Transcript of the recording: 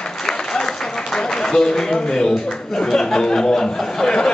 Birmingham 0, Liverpool 1.